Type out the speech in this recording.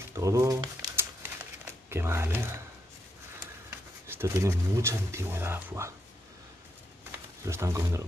Todo. Qué mal, ¿eh? Esto tiene mucha antigüedad, fuá. Lo están comiendo los